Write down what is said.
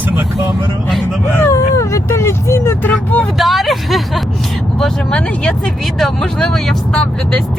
На камеру, а не на мене. Вентиляційну трубу вдарив. Боже, в мене є це відео, можливо, я вставлю десь.